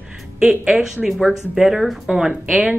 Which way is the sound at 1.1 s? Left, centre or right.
Centre.